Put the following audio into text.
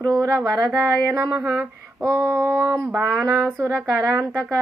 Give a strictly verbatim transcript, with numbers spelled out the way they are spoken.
క్రూరవరదాయ నమః. ఓం బాణాసురకరాంతక.